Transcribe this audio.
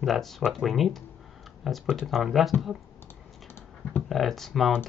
That's what we need. Let's put it on desktop. Let's mount